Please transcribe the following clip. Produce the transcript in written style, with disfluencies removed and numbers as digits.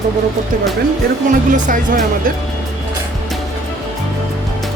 বড় করতে পারবেন। এরকম অনেকগুলো সাইজ হয় আমাদের।